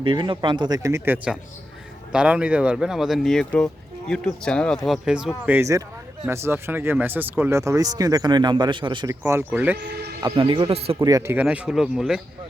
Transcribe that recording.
বিভিন্ন প্রান্ত থেকে নিতে চান তারাও নিতে পারবেন। আমাদের নিয়েগ্রো ইউটিউব চ্যানেল অথবা ফেসবুক পেজের মেসেজ অপশনে গিয়ে মেসেজ করলে অথবা স্ক্রিনে দেখানো এই নাম্বারে সরাসরি কল করলে আপনার নিকটস্থ কুরিয়ার ঠিকানায় সুলভ মূল্যে।